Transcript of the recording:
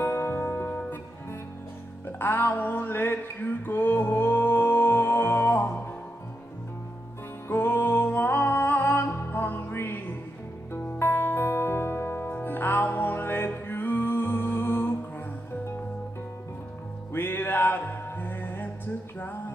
But I won't let you go on hungry, and I won't let you cry without a hand to dry.